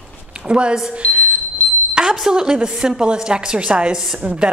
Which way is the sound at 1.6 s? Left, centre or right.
Left.